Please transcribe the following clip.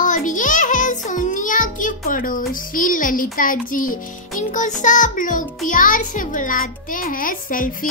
और ये है सोनिया की पड़ोसी ललिता जी। इनको सब लोग प्यार से बुलाते हैं सेल्फी।